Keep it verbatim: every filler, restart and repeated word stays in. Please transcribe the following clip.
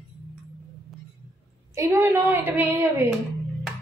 এইভাবে নয়, এটা ভেঙে যাবে।